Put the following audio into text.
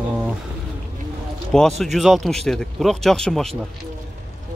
Баасы 160 дедик, бирок жакшы машина.